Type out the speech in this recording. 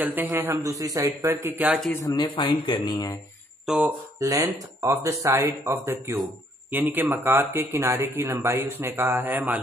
चलते हैं हम दूसरी साइड पर कि क्या चीज़ हमने फाइंड करनी है। तो length of the side of the cube, यानी कि मकाब के किनारे की लंबाई उसने कहा है।